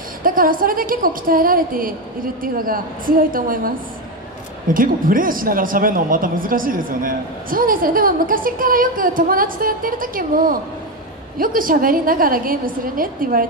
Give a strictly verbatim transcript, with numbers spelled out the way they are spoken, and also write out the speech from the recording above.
だからそれで結構鍛えられているっていうのが強いと思います。結構プレイしながら喋るのもまた難しいですよね。そうですね。でも昔からよく友達とやってる時もよく喋りながらゲームするねって言われ。